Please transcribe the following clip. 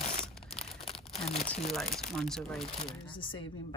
And the tea lights ones are right here. Here's the saving.